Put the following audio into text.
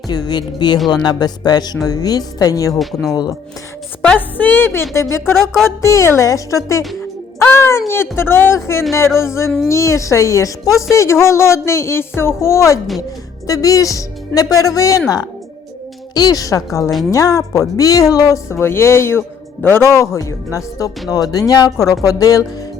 Відбігло на безпечну відстань і гукнуло: "Спасибі тобі, крокодиле, що ти ані трохи не розумнішаєш. Посидь голодний і сьогодні, тобі ж не первина". І шакаленя побігло своєю дорогою. Наступного дня крокодил